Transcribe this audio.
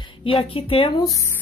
E aqui temos.